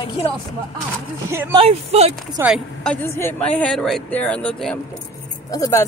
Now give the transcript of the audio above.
Get off my, I just hit my fuck, sorry. I just hit my head right there on the damn thing. That's a bad.